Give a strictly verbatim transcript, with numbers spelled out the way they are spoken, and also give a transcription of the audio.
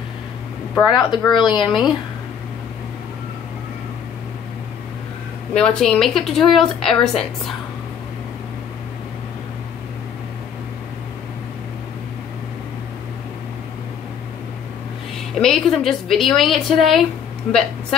Brought out the girly in me. I've been watching makeup tutorials ever since. It may be because I'm just videoing it today, but